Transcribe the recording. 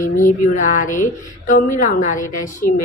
မြေပြိုတာတွေ တောမီးလောင်တာတွေလည်းရှိမယ်။